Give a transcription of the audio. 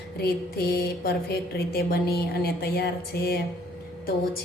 રીતથી પરફેક્ટ રીતે બની અને તૈયાર છે. તો.